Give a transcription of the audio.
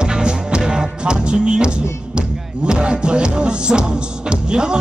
We like country music. We like play those songs.